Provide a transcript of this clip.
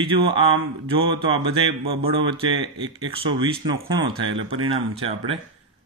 બીજું આમ જો તો આ બધા બળો વચ્ચે 120નો ખૂણો થાય, એટલે પરિણામ છે આપણે.